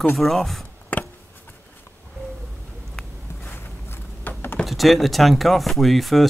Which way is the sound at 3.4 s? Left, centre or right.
Left.